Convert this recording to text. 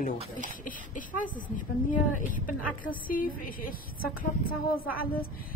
Ich weiß es nicht. Bei mir, ich bin aggressiv, ich zerklopp zu Hause alles.